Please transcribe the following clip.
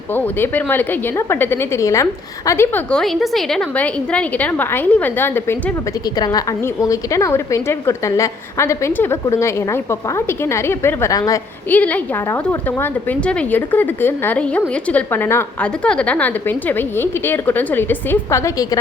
இப்போ உதய பெருமாளுக்கு என்ன பண்ணுறதுன்னே தெரியல. அதே பக்கம் இந்த சைடு நம்ம இந்திராணி கிட்ட நம்ம ஐனி வந்து அந்த பென்ட்ரைவை பற்றி கேட்குறாங்க. அண்ணி உங்ககிட்ட நான் ஒரு பென்ட்ரைவ் கொடுத்தேன்ல, அந்த பென்ட்ரைவை கொடுங்க. ஏன்னா இப்போ பாட்டிக்கு நிறைய பேர் வராங்க, இதில் யாராவது ஒருத்தவங்க அந்த பென்ட்ரைவை எடுக்கிறதுக்கு நிறைய முயற்சிகள் பண்ணனா, அதுக்காக தான் நான் அந்த பென்ட்ரைவை என்கிட்டே இருக்கட்டும்னு சொல்லிட்டு சேஃப்காக கேட்குறேன்.